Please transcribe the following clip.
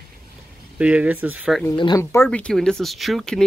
But yeah, this is threatening, and I'm barbecuing. This is true Canadian.